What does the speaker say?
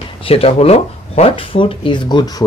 সেটা হলো what food is good food.